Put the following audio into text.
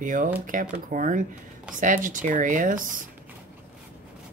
Capricorn, Sagittarius.